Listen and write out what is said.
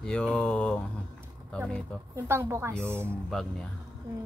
Yung tawag nito, Yung pangbukas. Yung bag niya.